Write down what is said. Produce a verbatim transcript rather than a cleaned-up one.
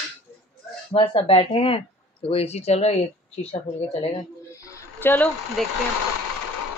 बस अब बैठे हैं तो वो एसी चल रहा है, ये शीशा खोल के चले गए। चलो देखते हैं।